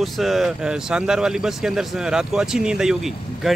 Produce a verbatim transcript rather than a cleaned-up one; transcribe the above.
उस शानदार वाली बस के अंदर रात को अच्छी नींद आई होगी।